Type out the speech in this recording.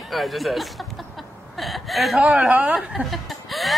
Alright, just this. It's hard, huh?